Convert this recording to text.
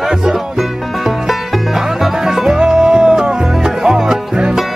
I saw you. I know there's one your heart.